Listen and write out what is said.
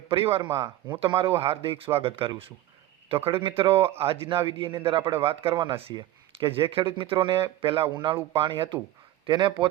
પરિવારમાં હું તમારું હાર્દિક સ્વાગત કરું છું. તો ખેડૂત મિત્રો, આજના વિડીયોની અંદર આપણે વાત કરવાના છીએ કે જે ખેડૂત મિત્રોને પહેલાં ઉનાળું પાણી હતું તેને.